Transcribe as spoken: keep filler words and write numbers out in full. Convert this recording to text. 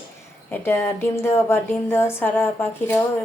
এটা ডিম দেওয়া বা ডিম দেওয়া ছাড়া পাখিরাও।